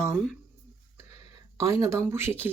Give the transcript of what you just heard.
Aynadan bu şekilde.